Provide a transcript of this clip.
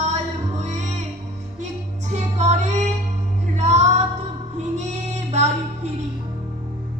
হয়ে ইচ্ছে করে রাত ভেঙে বাড়ি ফিরি।